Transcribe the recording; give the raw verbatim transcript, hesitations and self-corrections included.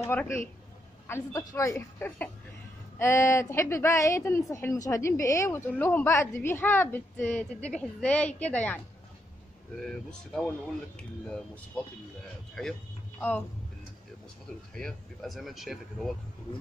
أخبارك إيه؟ على صوتك شوية. أه تحب بقى إيه تنصح المشاهدين بايه وتقول لهم بقى الذبيحة بتتذبح إزاي كده يعني؟ آه، بص، الأول نقول لك المواصفات الأضحية. آه. المواصفات الأضحية بيبقى زي ما انت شايفه كده، هو القرون.